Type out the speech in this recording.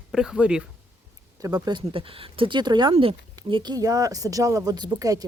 Прихворів. Треба приснути. Це ті троянди, які я саджала от з букетів.